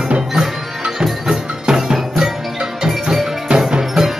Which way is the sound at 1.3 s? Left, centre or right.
Right.